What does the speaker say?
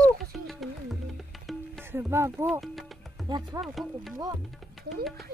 Seba bo. Ya seba bo ko bo.